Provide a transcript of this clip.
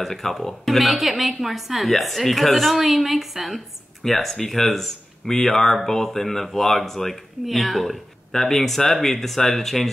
As a couple. To make it make more sense. Yes, because it only makes sense. Yes, because we are both in the vlogs like equally. That being said, we decided to change